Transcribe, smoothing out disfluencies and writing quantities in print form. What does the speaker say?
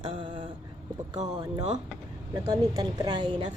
อุปกรณ์เนาะแล้วก็มีกรรไกรนะ